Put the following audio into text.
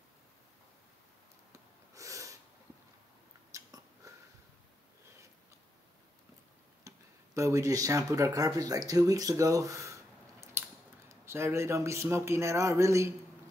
But we just shampooed our carpets like 2 weeks ago. So I really don't be smoking at all, really.